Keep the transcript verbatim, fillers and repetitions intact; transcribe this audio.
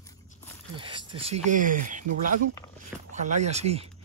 Este, sigue nublado. Ojalá y así.